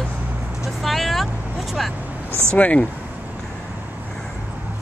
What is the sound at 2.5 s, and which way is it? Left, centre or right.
Speech, centre.